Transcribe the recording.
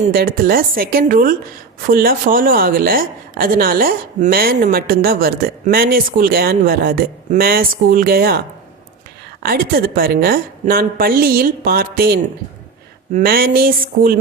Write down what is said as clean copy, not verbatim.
இந்த இடத்துல second rule ஃபுல்லாக ஃபாலோ ஆகலை, அதனால் மேன் மட்டும்தான் வருது. மேனே ஸ்கூல் கயான்னு வராது. மே ஸ்கூல் கயா. அடுத்தது பாருங்க, நான் பள்ளியில் பார்த்தேன். மேனே ஸ்கூல்.